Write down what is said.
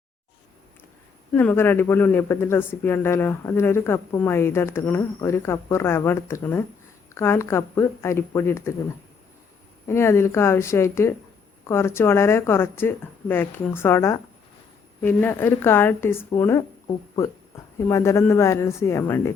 നമുക്കൊരു അടിപൊളി ഉണ്ണിയപ്പത്തിന്റെ റെസിപ്പി ഉണ്ടല്ലോ. അതിനൊരു കപ്പ് മൈദ എടുത്തുക്കണ്, ഒരു കപ്പ് റവ എടുത്തുക്കണ്, കാൽ കപ്പ് അരിപ്പൊടി എടുത്തുക്കണ്. ഇനി അതിലേക്ക് ആവശ്യമായിട്ട് കുറച്ച്, വളരെ കുറച്ച് ബേക്കിംഗ് സോഡ, പിന്നെ ഒരു കാൽ ടീസ്പൂണ് ഉപ്പ്, ഈ മധുരം ഒന്ന് ബാലൻസ് ചെയ്യാൻ വേണ്ടി.